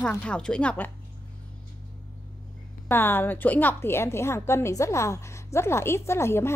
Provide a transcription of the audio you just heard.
Hoàng thảo chuỗi ngọc ạ. Và chuỗi ngọc thì em thấy hàng cân thì rất là ít, rất là hiếm.